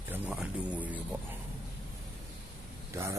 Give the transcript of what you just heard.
ဓမ္မအလှငွေတွေပေါ့။ ဒါ